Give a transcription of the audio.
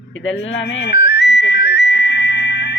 இதெல்லாமே என்னோடய பூஞ்செடிகள் தான்.